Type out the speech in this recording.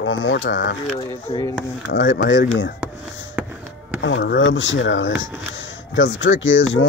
One more time. You really hit your head again. I hit my head again. I want to rub the shit out of this. Because the trick is you